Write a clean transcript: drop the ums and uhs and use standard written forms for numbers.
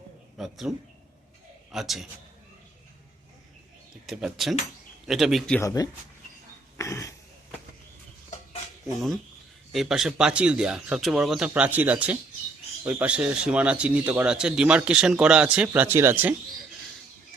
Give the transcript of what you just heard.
Bathroom আছে, দেখতে পাচ্ছেন। এটা বিক্রি হবে। উনুন, এই পাশে পাঁচিল দেয়া, সবচেয়ে বড় কথা প্রাচীর আছে, ওই পাশে সীমানা চিহ্নিত করা আছে, ডিমার্কেশন করা আছে, প্রাচীর আছে।